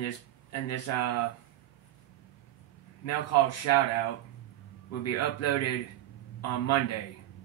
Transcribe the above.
And this mail call shout out will be uploaded on Monday.